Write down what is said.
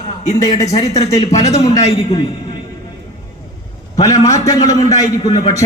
ഇന്ത്യയുടെ ചരിത്രത്തിൽ പലതും ഉണ്ടായിരിക്കുന്നു, പല മാറ്റങ്ങളും ഉണ്ടായിരിക്കുന്നു. പക്ഷേ.